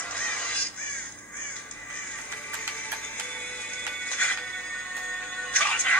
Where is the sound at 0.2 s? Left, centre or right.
Left.